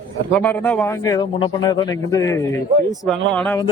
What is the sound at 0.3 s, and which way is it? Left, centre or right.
Speech, centre.